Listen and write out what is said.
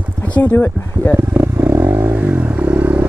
I can't do it yet.